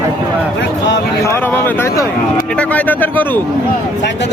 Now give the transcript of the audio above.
খাওয়ার অভাবে, তাই তো? এটা কয় দাঁতের গরু?